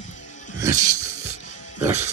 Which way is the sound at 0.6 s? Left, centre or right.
Centre.